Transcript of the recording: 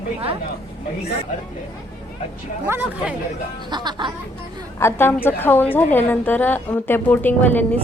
मला काय? आता आमचं खाऊन झाल्यानंतर त्या बोटिंगवाल्यांनी.